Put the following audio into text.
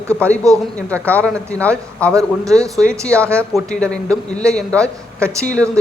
பறிபோகும் என்ற காரணத்தினால் அவர் ஒன்று சுயேட்சையாக போட்டியிட வேண்டும், இல்லை என்றால் கட்சியிலிருந்து.